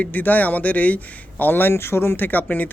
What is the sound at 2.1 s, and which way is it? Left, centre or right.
Speech, left.